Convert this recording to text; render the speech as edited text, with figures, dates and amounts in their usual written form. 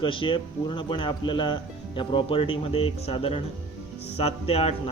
कशी आहे. पूर्णपणे आपल्याला या प्रॉपर्टीमध्ये एक साधारण 7 ते 8.